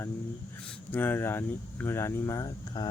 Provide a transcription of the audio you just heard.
রানীমা।